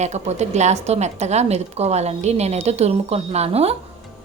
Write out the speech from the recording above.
లేకపోతే గ్లాస్తో మెత్తగా మెదుపుకోవాలండి. నేనైతే తురుముకుంటున్నాను.